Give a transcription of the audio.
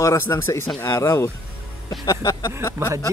Oras lang sa isang araw. Magic.